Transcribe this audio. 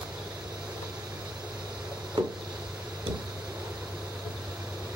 (no speech)